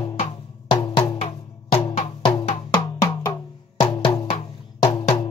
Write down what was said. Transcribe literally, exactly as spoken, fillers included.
(no speech)